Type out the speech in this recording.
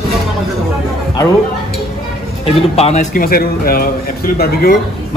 আৰু এই যিটো পাণ আইচক্ৰীম আছে, এইটো এবচলিউট বাৰ্বিকিউৰ।